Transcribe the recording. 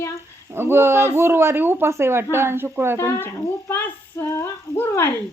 गुरुवारी उपास आहे वाटतं आणि शुक्रवारी पंचमी. उपास गुरुवारी.